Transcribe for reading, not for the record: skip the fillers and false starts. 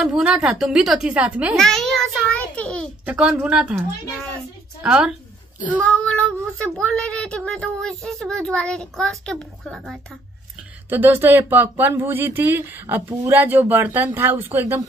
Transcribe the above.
भुना था? तुम भी तो थी साथ में। नहीं, सोई थी। तो कौन भुना था? और वो लोग मुझसे बोल नहीं रही थी, मैं तो उसी से भिजवा रही थी, कस के भूख लगा था। तो दोस्तों ये पॉपकॉर्न भूजी थी और पूरा जो बर्तन था उसको एकदम।